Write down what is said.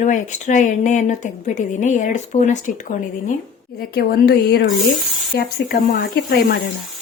Extra ಎಣ್ಣೆಯನ್ನು ತೆಗೆದ್ಬಿಟ್ಟಿದ್ದೀನಿ. 2 ಸ್ಪೂನಷ್ಟು ಇಟ್ಕೊಂಡಿದ್ದೀನಿ. ಇದಕ್ಕೆ ಒಂದು ಈರುಳ್ಳಿ, ಕ್ಯಾಪ್ಸಿಕಮ್ಮು ಹಾಕಿ ಫ್ರೈ ಮಾಡೋಣ.